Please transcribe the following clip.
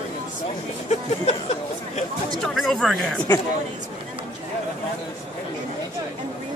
Starting over again.